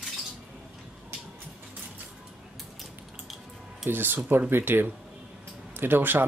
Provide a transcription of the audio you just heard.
এই যে super BTM, এটা অবশ্য।